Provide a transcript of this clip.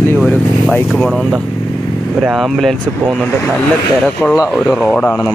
ഒരു ബൈക്ക് പോകണമുണ്ടോ, ഒരു ആംബുലൻസ് പോകുന്നുണ്ട്. നല്ല തിരക്കുള്ള ഒരു റോഡാണ്.